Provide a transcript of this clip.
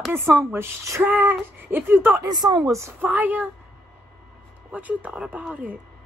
This song was trash, if you thought this song was fire, what you thought about it?